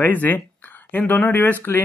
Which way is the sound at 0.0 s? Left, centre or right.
Left.